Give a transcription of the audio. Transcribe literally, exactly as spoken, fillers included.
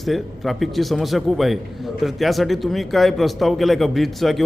ट्रॅफिकची समस्या खूप आहे, तर त्यासाठी तुम्ही काय प्रस्ताव केला आहे का ब्रिजचा किंवा?